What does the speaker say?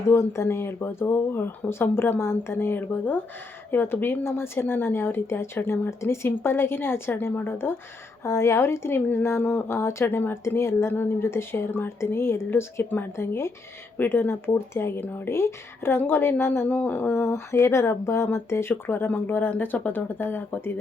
ಇದು ಅಂತಲೇ ಹೇಳ್ಬೋದು, ಸಂಭ್ರಮ ಅಂತಲೇ ಹೇಳ್ಬೋದು. ಇವತ್ತು ಭೀಮ್ ಅಮಾವಾಸ್ಯೆನ ನಾನು ಯಾವ ರೀತಿ ಆಚರಣೆ ಮಾಡ್ತೀನಿ, ಸಿಂಪಲ್ಲಾಗಿಯೇ ಆಚರಣೆ ಮಾಡೋದು, ಯಾವ ರೀತಿ ನಾನು ಆಚರಣೆ ಮಾಡ್ತೀನಿ ಎಲ್ಲನೂ ನಿಮ್ಮ ಜೊತೆ ಶೇರ್ ಮಾಡ್ತೀನಿ. ಎಲ್ಲೂ ಸ್ಕಿಪ್ ಮಾಡ್ದಂಗೆ ವಿಡಿಯೋನ ಪೂರ್ತಿಯಾಗಿ ನೋಡಿ. ರಂಗೋಲಿನ ನಾನು ಏನಾರು ಹಬ್ಬ ಮತ್ತು ಶುಕ್ರವಾರ ಮಂಗಳವಾರ ಅಂದರೆ ಸ್ವಲ್ಪ ದೊಡ್ಡದಾಗಿ ಹಾಕೋತಿದ್ದೆ.